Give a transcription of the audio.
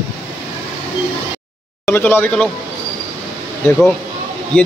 चलो चलो आगे चलो। देखो ये।